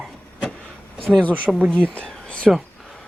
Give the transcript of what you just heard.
Знизу, щоб одіти. Все.